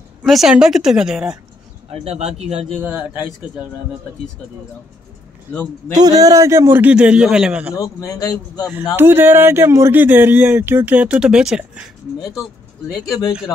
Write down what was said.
वैसे अंडा कितने का दे रहा है? अंडा बाकी हर जगह 28 का चल रहा है, मैं 25 का दे रहा हूँ। लोग तू दे रहा है कि मुर्गी दे रही है? पहले बता। लोग महंगाई का तू दे रहा है कि मुर्गी दे रही है? क्योंकि तू तो बेच रहा है। मैं तो लेके बेच रहा।